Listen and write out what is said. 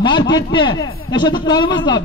Markette yaşadıklarımızla.